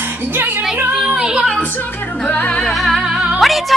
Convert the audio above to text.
Yeah, you know what I'm talking about. What are you